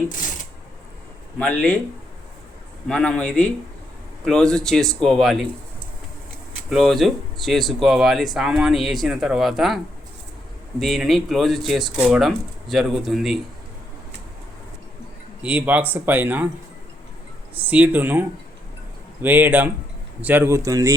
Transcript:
మళ్ళీ మనము ఇది క్లోజ్ చేసుకోవాలి. సామాను వేసిన తర్వాత దీనిని క్లోజ్ చేసుకోవడం జరుగుతుంది. ఈ బాక్స్ పైన సీటును వేయడం జరుగుతుంది.